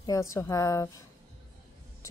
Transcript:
We also have